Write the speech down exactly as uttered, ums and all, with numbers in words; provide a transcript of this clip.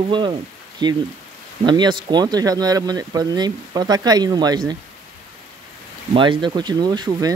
Que nas minhas contas já não era pra nem pra tá caindo mais, né? Mas ainda continua chovendo.